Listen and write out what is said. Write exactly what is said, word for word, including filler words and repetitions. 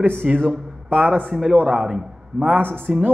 Precisam para se melhorarem. Mas se não